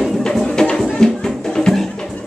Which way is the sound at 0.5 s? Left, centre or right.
Centre.